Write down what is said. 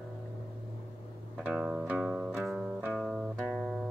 (no speech)